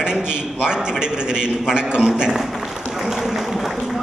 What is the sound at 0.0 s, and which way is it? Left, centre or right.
A man's voice, right.